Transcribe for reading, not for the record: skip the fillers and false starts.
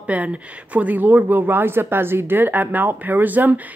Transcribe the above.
In. For the Lord will rise up as he did at Mount Perazim.